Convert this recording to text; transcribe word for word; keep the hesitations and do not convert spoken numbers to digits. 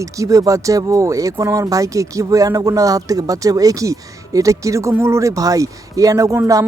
কীভাবে বাঁচাবো এখন? আমার ভাইকে কীভাবে অ্যানাকোন্ডার হাত থেকে বাঁচাবো? এ কি, এটা কীরকম হলো রে ভাই? এই অ্যানাকোন্ডা।